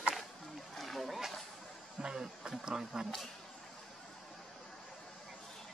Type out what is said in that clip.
នៅខាងក្រោយវត្ត។